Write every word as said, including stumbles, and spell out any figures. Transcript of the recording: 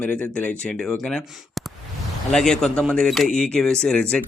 మీరైతే తెలియచేయండి, ఓకేనా? అలాగే కొంతమందికి అయితే ఈకేవైసీ రిజెక్ట్.